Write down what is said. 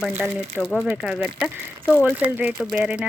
Bundle ನೀವು ತೊಗೋಬೇಕಾಗತ್ತೆ. So wholesale rate ಬೇರೆನೇ.